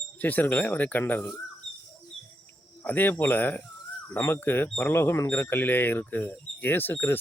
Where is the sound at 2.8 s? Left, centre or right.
Left.